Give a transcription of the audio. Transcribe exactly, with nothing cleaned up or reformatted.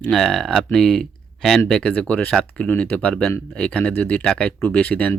আপনি হ্যান্ড ব্যাগেজে করে সাত কিলো নিতে পারবেন। এখানে যদি টাকা একটু বেশি দেন।